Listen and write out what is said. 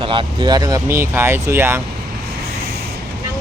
ตลาดเกลือนะครับมีขายสุอยาง